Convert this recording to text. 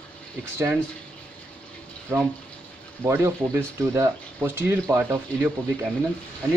extends from body of pubis to the posterior part of iliopubic eminence, and